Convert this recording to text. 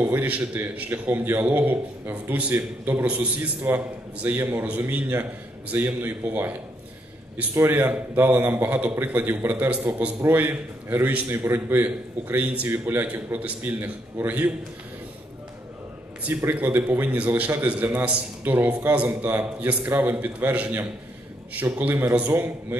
Вирішити шляхом діалогу в дусі добросусідства, взаєморозуміння, взаємної поваги. Історія дала нам багато прикладів братерства по зброї, героїчної боротьби українців і поляків проти спільних ворогів. Ці приклади повинні залишатись для нас дороговказом та яскравим підтвердженням, що коли ми разом, ми